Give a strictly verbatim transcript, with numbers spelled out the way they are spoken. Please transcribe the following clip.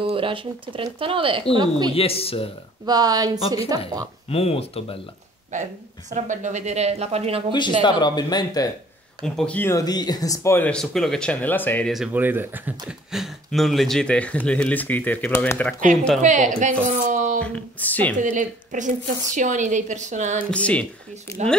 Allora, centotrentanove, eccola Uh, qui. Yes. Va inserita Ok, qua. Molto bella. Beh, sarà bello vedere la pagina completa. Qui ci sta probabilmente un pochino di spoiler su quello che c'è nella serie, se volete non leggete le, le scritte, perché probabilmente raccontano eh, un po' tutto. Vengono Sì. fatte delle presentazioni dei personaggi. Sì. Qui sulla...